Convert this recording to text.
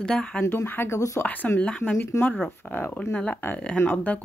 ده عندهم حاجة بصوا أحسن من اللحمة 100 مرة، فقلنا لا هنقضيها.